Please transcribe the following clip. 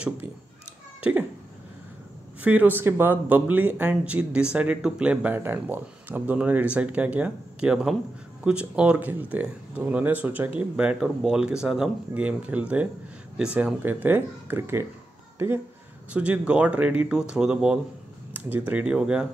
छुपी, ठीक है। फिर उसके बाद Babli and Jeet decided to play bat and ball. अब दोनों ने डिसाइड क्या किया कि अब हम कुछ और खेलते हैं। तो उन्होंने सोचा कि बैट और बॉल के साथ हम गेम खेलते हैं, जिसे हम कहते हैं क्रिकेट, ठीक है। So Jeet got ready to throw the ball. Jeet ready हो गया।